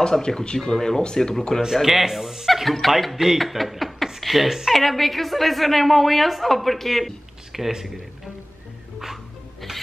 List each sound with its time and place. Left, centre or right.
0.2 s speech: centre
1.8 s a woman's voice: centre